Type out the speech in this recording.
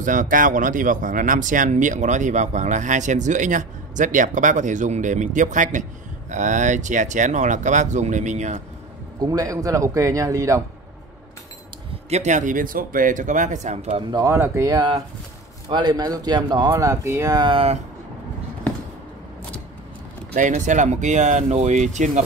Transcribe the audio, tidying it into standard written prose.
Cao của nó thì vào khoảng là 5 cm, miệng của nó thì vào khoảng là 2 cm rưỡi nhá. Rất đẹp, các bác có thể dùng để mình tiếp khách này. Đấy, chè chén hoặc là các bác dùng để mình cúng lễ cũng rất là ok nhá, ly đồng. Tiếp theo thì bên shop về cho các bác cái sản phẩm đó là cái các bác lên mã giúp cho em, đó là cái đây nó sẽ là một cái nồi chiên ngập.